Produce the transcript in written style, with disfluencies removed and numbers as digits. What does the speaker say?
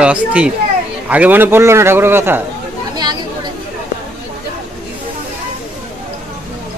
অস্থির। আগে মনে পড়লো না ঠাকুরের কথা? আমি আগে।